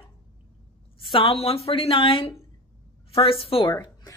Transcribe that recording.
Psalm 149, verse 4.